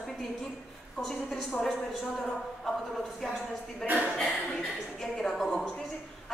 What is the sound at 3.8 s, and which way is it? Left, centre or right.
Speech, right.